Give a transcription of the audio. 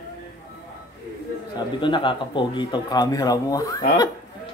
Sabi ko nakakapogi itong camera mo. Ha?